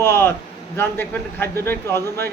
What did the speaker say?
পথ। যান দেখবেন খাদ্যটা একটু হজম হয়ে।